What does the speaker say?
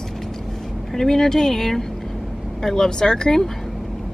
Trying to be entertaining. I love sour cream.